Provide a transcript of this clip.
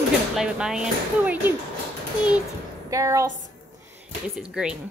I'm gonna play with my hand. Who are you? Please, girls. This is Green.